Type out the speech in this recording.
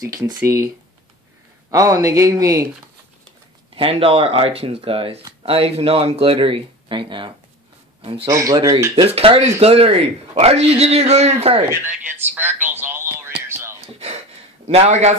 You can see. Oh, and they gave me $10 iTunes, guys. I even know I'm glittery right now. I'm so glittery. This card is glittery. Why did you give me a glittery card? You're gonna get sparkles all over yourself. Now I got